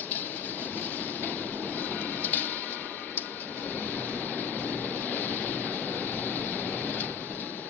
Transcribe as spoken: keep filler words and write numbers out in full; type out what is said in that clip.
(no speech)